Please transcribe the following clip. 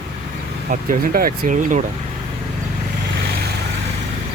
അത്യാവശ്യം ടാക്സികളുണ്ട് ഇവിടെ.